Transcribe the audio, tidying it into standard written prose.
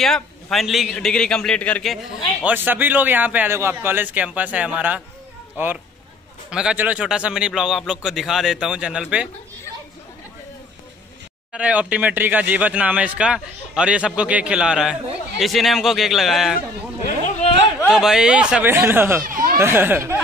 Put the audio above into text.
Finally degree complete करके, और सभी लोग यहाँ पे आए। देखो आप, कॉलेज कैंपस है हमारा। और मैं कहा चलो छोटा सा मिनी ब्लॉग आप लोग को दिखा देता हूँ चैनल पे। अरे ऑप्टीमेट्री का जीवत नाम है इसका, और ये सबको केक खिला रहा है, इसी ने हमको केक लगाया है। तो भाई सभी।